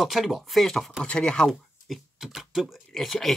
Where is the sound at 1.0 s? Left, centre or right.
Centre.